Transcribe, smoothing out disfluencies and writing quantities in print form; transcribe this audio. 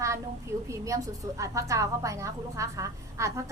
นุ่มผิวพรีเมียมสุดๆอัดผ้ากาวเข้าไปนะคุณลูกค้าคะอัดผ้า